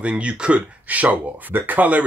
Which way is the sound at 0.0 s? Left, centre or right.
Right.